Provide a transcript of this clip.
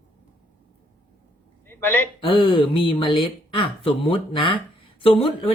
เมล็ด เออ มีเมล็ด อ่ะ สมมุตินะ สมมุติ